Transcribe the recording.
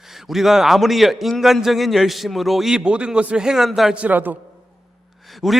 우리가 아무리 인간적인 열심으로 이 모든 것을 행한다 할지라도 우리